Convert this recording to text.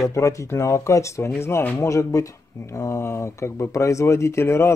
Отвратительного качества. Не знаю, может быть, как бы производители.